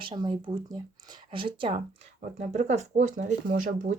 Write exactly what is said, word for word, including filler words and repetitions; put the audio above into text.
Майбутнє життя. От, наприклад, в когось навіть може бути.